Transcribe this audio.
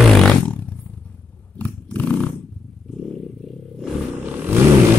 (no speech)